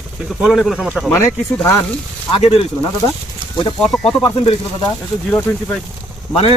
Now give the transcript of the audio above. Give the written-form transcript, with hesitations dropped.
কিন্তু ফলনে কোনো সমস্যা হবে না। মানে কিছু ধান আগে বেরিয়েছিল না দাদা? ওইটা কত কত পার্সেন্ট বেরিয়েছিল দাদা? 0.25। মানে।